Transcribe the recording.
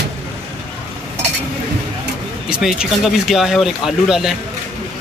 इसमें चिकन का पीस गया है और एक आलू डाला है।